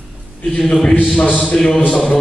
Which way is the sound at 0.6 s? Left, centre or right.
Centre.